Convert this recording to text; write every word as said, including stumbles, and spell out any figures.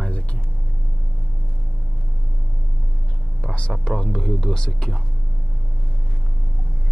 Mais aqui. Passar próximo do Rio Doce aqui, ó.